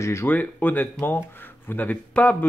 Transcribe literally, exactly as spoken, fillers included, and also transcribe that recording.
J'ai joué, honnêtement, vous n'avez pas besoin.